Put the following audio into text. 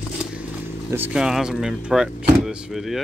This car hasn't been prepped for this video.